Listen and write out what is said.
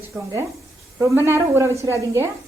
வச்சுக்கோங்க. ரொம்ப நேரம் ஊற வச்சிடாதீங்க.